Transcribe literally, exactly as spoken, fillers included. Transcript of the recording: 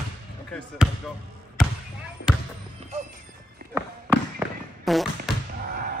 Okay, sit, let's go.